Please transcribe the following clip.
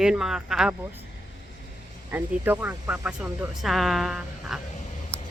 Ayun mga kaabos, andito ako nagpapasundo sa